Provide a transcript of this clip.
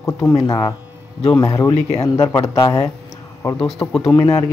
कुतुब मीनार जो मेहरौली के अंदर पड़ता है। और दोस्तों कुतुब मीनार की।